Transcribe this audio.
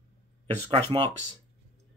There's scratch marks.